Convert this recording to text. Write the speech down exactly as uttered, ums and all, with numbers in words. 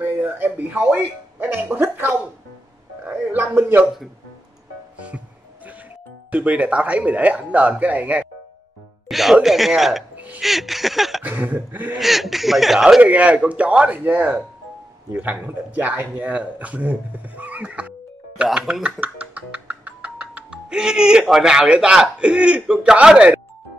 Em bị hói, mấy anh em có thích không? Đấy, Lâm Minh Nhật. tê vê này tao thấy mày để ảnh nền cái này nghe, gỡ ra nha. Mày gỡ ra nha, con chó này nha. Nhiều thằng nó đẹp trai nha. Hồi nào vậy ta? Con chó này.